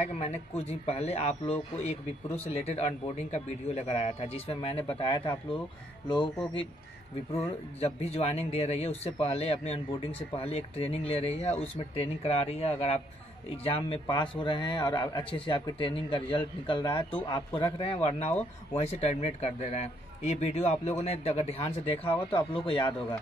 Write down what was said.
कि मैंने कुछ दिन पहले आप लोगों को एक विप्रो से रिलेटेड अनबोर्डिंग का वीडियो लेकर आया था, जिसमें मैंने बताया था आप लोगों को कि विप्रो जब भी ज्वाइनिंग दे रही है उससे पहले अपने अनबोर्डिंग से पहले एक ट्रेनिंग ले रही है, उसमें ट्रेनिंग करा रही है। अगर आप एग्ज़ाम में पास हो रहे हैं और अच्छे से आपकी ट्रेनिंग का रिजल्ट निकल रहा है तो आपको रख रहे हैं, वरना वो वहीं से टर्मिनेट कर दे रहे हैं। ये वीडियो आप लोगों ने अगर ध्यान से देखा होगा तो आप लोगों को याद होगा।